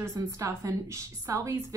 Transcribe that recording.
And stuff, and Selby's